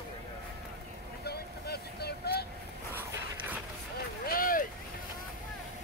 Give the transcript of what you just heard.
You going to Magic Carpet? All right.